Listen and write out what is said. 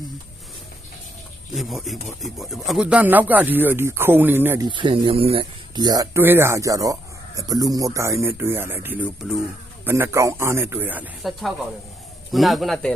အေးပေါ့အေးပေါ့အေးပေါ့အေးပေါ့။အခုတန်းနောက်ကဒီခုံနေနဲ့ဒီဖင်နေနဲ့ဒီကတွဲတာကြတော့ဘလူမော်တာနဲ့တွဲရလဲဒီလိုဘလူဘယ်နှကောင်အားနဲ့တွဲရလဲ။ 16ကောင်နဲ့ခုနတဲ။